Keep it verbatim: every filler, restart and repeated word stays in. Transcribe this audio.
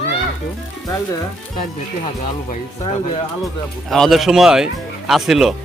আমাদের সময় আসিল।